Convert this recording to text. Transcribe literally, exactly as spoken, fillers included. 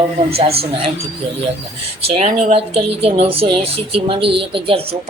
પણ ચારસો ને સાઠ રૂપિયા રહ્યા હતા. ચણાની વાત કરીએ તો નવસો એંશીથી માંડી એક હજાર.